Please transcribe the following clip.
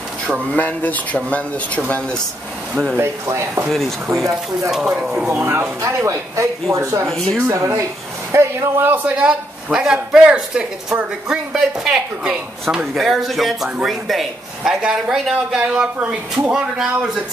Tremendous, tremendous, tremendous baked clam. Look at these clams. We got quite a few going out. Anyway, 847-678. Hey, you know what else I got? I got Bears tickets for the Green Bay Packer game. Somebody's got Bears against Green Bay. I got it right now. A guy offering me $200 a